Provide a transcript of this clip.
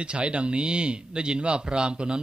จฉัยดังนี้ได้ยินว่าพราหมณ์คนนั้น